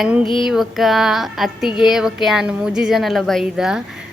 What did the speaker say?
ತಂಗಿ ಬೊಕ್ಕ ಅತ್ತಿಗೆ ಬೊಕ್ಕ ಯಾನ್ ಮೂಜಿ ಜನಲ ಬೈದ.